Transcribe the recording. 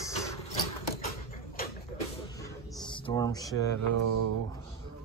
Storm Shadow.